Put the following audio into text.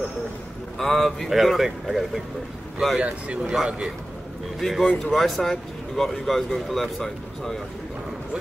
I gotta think. I gotta think first. Like, we gotta see who y'all get. We going to right side. You guys going to left side. So yeah.